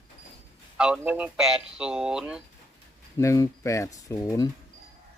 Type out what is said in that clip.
เอา 180 180